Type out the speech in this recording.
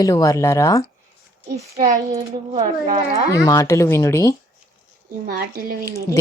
వార్లారా, ఇశ్రాయేలు వారలారా, ఈ మాటలు వినుడి. ఈ మాటలు వినుడి.